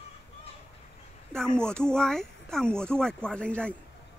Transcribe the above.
Đang mùa thu hái, đang mùa thu hoạch quả rành rành.